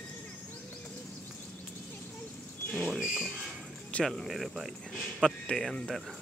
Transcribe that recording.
वो देखो, चल मेरे भाई, पत्ते अंदर।